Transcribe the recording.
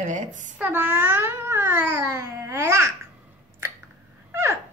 Evet. Tamam.